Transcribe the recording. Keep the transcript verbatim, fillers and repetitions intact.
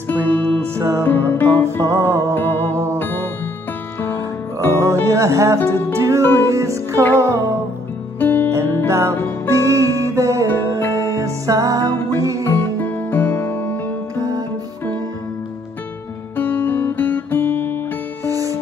Spring, summer, or fall. All you have to do is call, and I'll be there. Yes, I will. Got a friend.